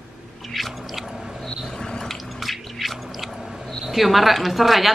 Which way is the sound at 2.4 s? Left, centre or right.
Centre.